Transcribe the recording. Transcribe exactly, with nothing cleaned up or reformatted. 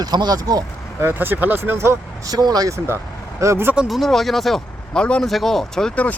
담아가지고 에, 다시 발라주면서 시공을 하겠습니다. 에, 무조건 눈으로 확인하세요. 말로 하는 제거 절대로.